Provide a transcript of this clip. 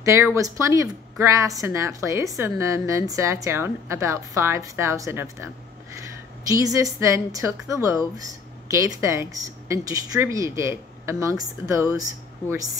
There was plenty of grass in that place, and the men sat down, about 5,000 of them. Jesus then took the loaves, gave thanks, and distributed it amongst those who were